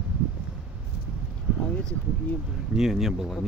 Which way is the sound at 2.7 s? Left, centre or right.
Centre.